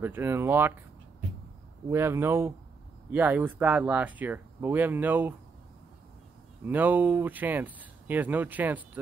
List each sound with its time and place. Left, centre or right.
0.0 s speech: centre
1.9 s speech: centre
6.6 s speech: centre